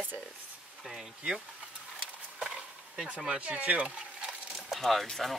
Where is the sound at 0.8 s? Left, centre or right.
Centre.